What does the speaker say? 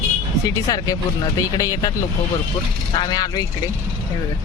सिटीसारखे पूर्ण. तर इकडे येतात लोक भरपूर. तर आम्ही आलो इकडे. हे बघा.